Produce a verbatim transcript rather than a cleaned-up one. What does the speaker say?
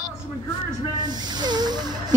Some encouragement.